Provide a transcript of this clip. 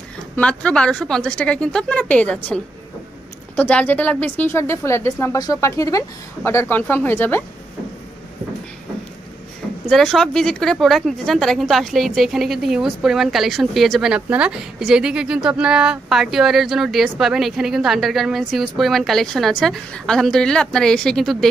মাত্র 1250 টাকায় কিন্তু আপনারা পেয়ে যাচ্ছেন। তো যার যেটা লাগবে স্ক্রিনশট দিয়ে full address number সহ পাঠিয়ে দেবেন, অর্ডার কনফার্ম হয়ে যাবে। যারা সব ভিজিট করে প্রোডাক্ট নিতে চান তারা কিন্তু আসলে এই যে এখানে কিন্তু হিউজ পরিমাণ কালেকশন পেয়ে যাবেন আপনারা। যেদিকে কিন্তু আপনারা পার্টি ওয়ারের জন্য ড্রেস পাবেন, এখানে কিন্তু আন্ডারগার্মেন্টস হিউজ পরিমাণ কালেকশন আছে আলহামদুলিল্লাহ। আপনারা এসে কিন্তু।